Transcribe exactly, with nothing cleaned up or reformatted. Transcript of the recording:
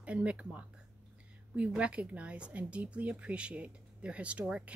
and Mi'kmaq. We recognize and deeply appreciate their historic